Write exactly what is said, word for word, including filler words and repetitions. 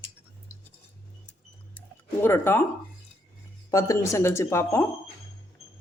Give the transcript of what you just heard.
ஊறட்டும். பத்து நிமிஷம் கழித்து பார்ப்போம்.